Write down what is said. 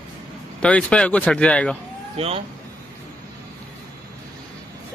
तो इस पर कुछ हट जाएगा। क्यों?